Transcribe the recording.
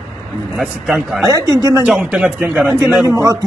Na sikan kan. Aya ken ken na. Jaxun tenga ken garanti. An ken na ni maxa tu.